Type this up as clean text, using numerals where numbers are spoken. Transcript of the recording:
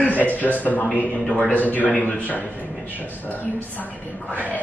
It's just the mummy indoor. Doesn't do any loops or anything. It's just the... You suck at being quiet.